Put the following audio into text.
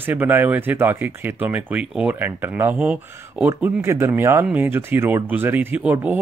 से बनाए हुए थे ताकि खेतों में कोई और एंटर ना हो। और उनके दरमियान में जो थी रोड गुजरी थी और बहुत।